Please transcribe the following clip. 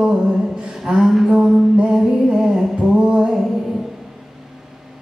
I'm gonna marry that boy.